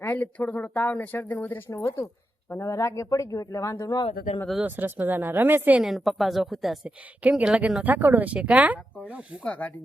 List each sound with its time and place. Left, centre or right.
0.0 s speech: left
1.7 s speech: left
4.6 s speech: right
5.8 s speech: centre
7.2 s speech: centre
7.9 s speech: right
9.4 s speech: left